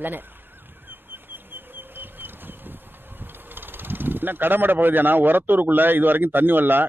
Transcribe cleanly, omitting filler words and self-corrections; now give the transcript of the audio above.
இன்னும் கடமடை பகுதியான ஒரத்தூருக்குள்ள இது வரைக்கும் தண்ணி வரல.